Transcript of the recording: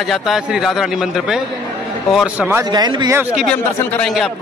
जाता है श्री राधा रानी मंदिर पे, और समाज गायन भी है, उसकी भी हम दर्शन कराएंगे आपको।